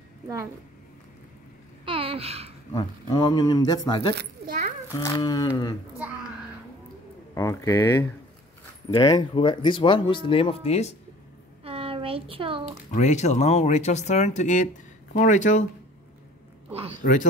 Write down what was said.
Then. Oh, yum, yum, that's nugget? Yeah. Okay. Then, this one, who's the name of this? Rachel. Rachel. Now Rachel's turn to eat. Come on, Rachel. Rachel.